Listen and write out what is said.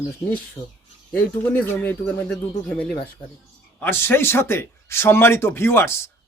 মানুষ নিঃস্ব। এইটুকুনি জমি, এইটুকুর মধ্যে দুটো ফ্যামিলি বাস করে। আর সেই সাথে সম্মানিত ভিউয়ার্স,